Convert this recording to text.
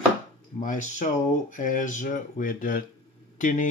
My saw is with a tiny